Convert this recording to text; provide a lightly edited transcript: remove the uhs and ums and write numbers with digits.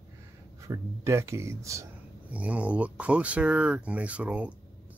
for decades. Again, we'll look closer. Nice little